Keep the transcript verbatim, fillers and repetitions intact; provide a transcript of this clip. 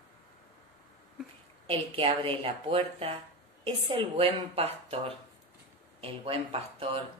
El que abre la puerta es el buen pastor. El buen pastor.